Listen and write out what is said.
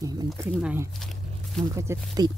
นี่มันขึ้นมา มันก็จะติด